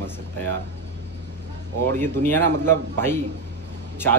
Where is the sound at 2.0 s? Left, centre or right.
Centre.